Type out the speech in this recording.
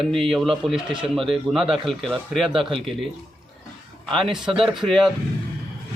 यांनी येवला पोलीस स्टेशनमध्ये गुन्हा दाखल केला, फिर्याद दाखल केली आणि सदर फिर्याद.